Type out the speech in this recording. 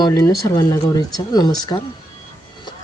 माऊलींना सर्वांना गौरीचा नमस्कार.